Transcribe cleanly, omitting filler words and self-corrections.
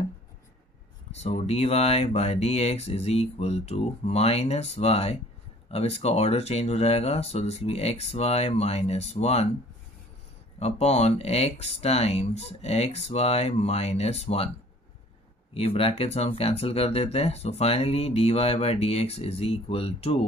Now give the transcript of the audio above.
So dy by dx is equal to minus y, अब इसका order change हो जाएगा, so this will be xy minus 1 upon x times xy minus 1। ये brackets हम cancel कर देते हैं। So finally dy by dx is equal to